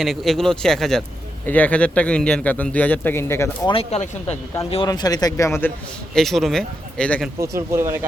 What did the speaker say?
এগুলো হচ্ছে 1000। এই যে 1000 টাকা ইন্ডিয়ান কাতান, 2000 টাকা ইন্ডিয়ান কাতান, অনেক কালেকশন থাকবে। কাঞ্জিবরম শাড়ি থাকবে আমাদের এই শোরুমে। এই দেখেন প্রচুর পরিমাণে।